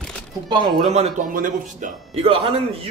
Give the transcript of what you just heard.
쿡방을 오랜만에 또 한번 해봅시다. 이걸 하는 이유.